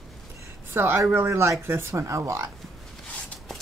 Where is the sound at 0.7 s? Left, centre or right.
Right.